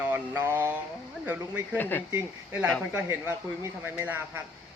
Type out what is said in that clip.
นอนนอนแบบลุกไม่ขึ้นจริงๆหลายๆคนก็เห็นว่าคุยมี่ทำไมไม่ลาพัก